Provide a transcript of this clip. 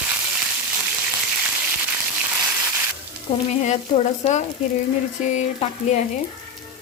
तर मी ह्याच्यात थोडंसं हिरवी मिरची टाकली आहे.